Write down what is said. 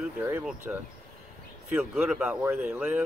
They're able to feel good about where they live.